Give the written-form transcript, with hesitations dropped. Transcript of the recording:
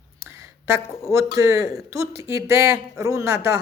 Так от тут іде руна.